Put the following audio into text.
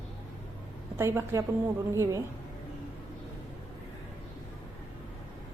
आता ही भाकरी आपण मोडून घेऊया.